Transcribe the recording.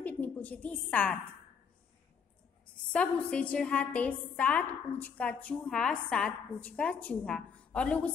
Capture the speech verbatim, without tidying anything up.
कितनी पूछी थी? सात। सब उसे चिढ़ाते, सात पूछ का चूहा, सात पूछ का चूहा। और लोग।